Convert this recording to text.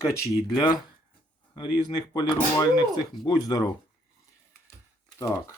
Для різних полірувальних цих. Будь здоров. Так.